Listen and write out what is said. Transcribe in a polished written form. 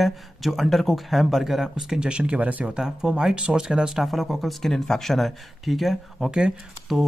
जो under cook हैम burger है उसके इंजेक्शन की वजह से होता है। फोमाइट सोर्स के अंदर staphylococcal skin infection है, ठीक है, ओके। तो